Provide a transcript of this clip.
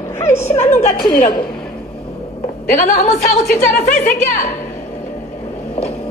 한심한 놈 같으니라고. 내가 너 한번 사고 칠 줄 알았어, 이 새끼야!